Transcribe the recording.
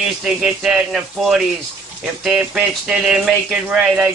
Used to get that in the 40s. If their bitch didn't make it right, I